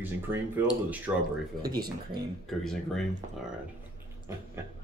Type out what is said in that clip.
Cookies and cream filled or the strawberry filled? Cookies and cream. Cookies and cream? All right.